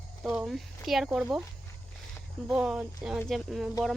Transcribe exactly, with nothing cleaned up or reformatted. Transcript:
তো কী আর করবো, যে বড়।